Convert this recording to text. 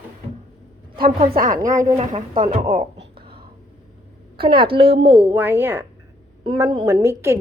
ทำความสะอาดง่ายด้วยนะคะ ตอนเอาออก ขนาดลืมหมูไว้อะ มันเหมือนมีกลิ่น